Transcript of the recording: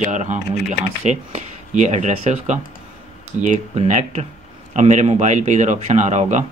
जा रहा हूँ यहाँ से, ये एड्रेस है उसका, ये कनेक्ट। अब मेरे मोबाइल पे इधर ऑप्शन आ रहा होगा।